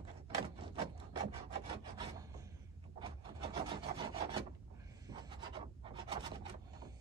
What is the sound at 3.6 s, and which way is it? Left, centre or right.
Rub, centre.